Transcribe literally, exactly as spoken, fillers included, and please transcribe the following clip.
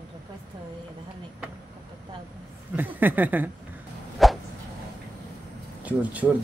El repuesto de dejarle copetadas. Chur, chur.